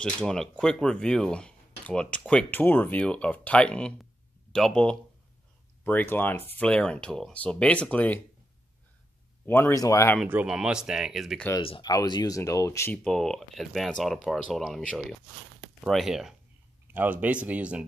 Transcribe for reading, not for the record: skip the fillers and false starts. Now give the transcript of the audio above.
Just doing a quick review, well, quick tool review of Titan double brake line flaring tool. So basically, one reason why I haven't drove my Mustang is because I was using the old cheapo Advance Auto Parts. Hold on, let me show you. Right here. I was basically using